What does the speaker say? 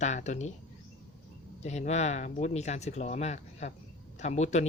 ตาตัวนี้ จะเห็นว่าบูชมีการสึกหรอมากครับทำบูชตัวนี้